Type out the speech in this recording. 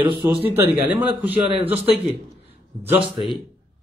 मेरो सोच्ने तरिकाले मलाई खुसी हरायो। जस्तै के, जस्तै।